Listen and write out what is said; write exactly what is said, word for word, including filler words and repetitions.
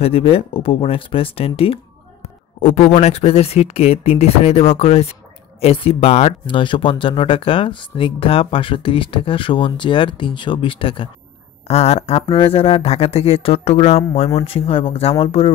দিবে উপবন এক্সপ্রেস ট্রেনটি। উপবন এক্সপ্রেসের সিটকে তিনটি শ্রেণীতে ভাগ করা হয়েছে। এসি বার্থ নয়শো পঞ্চান্ন টাকা, স্নিগ্ধা পাঁচশো তিরিশ টাকা, শোভন চেয়ার তিনশো বিশ টাকা। আর আপনারা যারা ঢাকা থেকে চট্টগ্রাম, ময়মনসিংহ এবং জামালপুরের